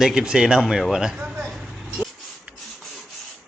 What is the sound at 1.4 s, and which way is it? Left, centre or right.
Vehicle, centre.